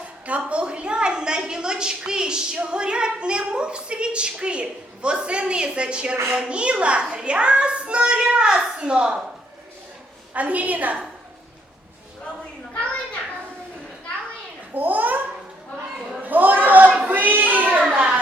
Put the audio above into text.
Та поглянь на гілочки, що горять, немов свічки. Восени зачервоніла рясно-рясно. Ангеліна. Калина. Калина. Горобина.